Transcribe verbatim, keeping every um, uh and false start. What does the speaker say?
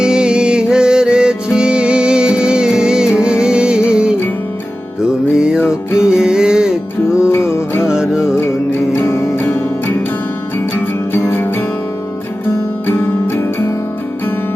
হেরেছি, তুমিও কি একটু হারনি?